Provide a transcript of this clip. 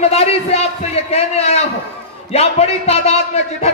जिम्मेदारी से आपसे ये कहने आया हूं, यहां बड़ी तादाद में जिधर।